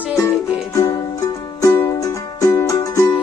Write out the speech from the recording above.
জেগে রয়।